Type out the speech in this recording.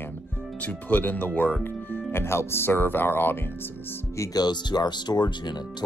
To put in the work and help serve our audiences. He goes to our storage unit to